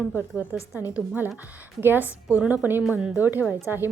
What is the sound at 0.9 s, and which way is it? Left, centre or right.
A woman's voice, right.